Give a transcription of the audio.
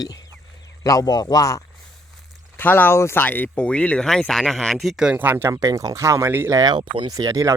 เราบอกว่า ถ้าเราใส่ปุ๋ยหรือให้สารอาหารที่เกินความจำเป็นของข้าวมะลิแล้ว ผลเสียที่เรา